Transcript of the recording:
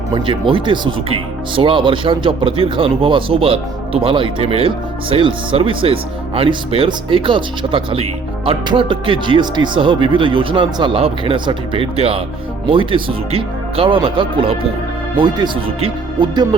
म्हणजे मोहिते सुझुकी. 16 वर्षांच्या प्रदीर्घ अनुभवासोबत तुम्हाला इथे मिळेल सेल्स, सर्व्हिसेस आणि स्पेअर्स एकाच छताखाली. 18% जीएसटी सह विविध योजनांचा लाभ घेण्यासाठी भेट द्या मोहिते सुझुकी, काळा नाका, कोल्हापूर. मोहिते सुझुकी, उद्यम.